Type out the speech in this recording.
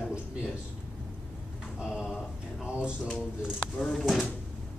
Was missed. And also the verbal.